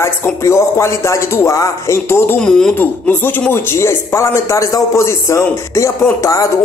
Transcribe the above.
Com pior qualidade do ar em todo o mundo. Nos últimos dias, parlamentares da oposição têm apontado